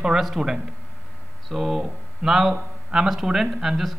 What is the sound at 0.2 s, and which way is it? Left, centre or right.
A man's voice, centre.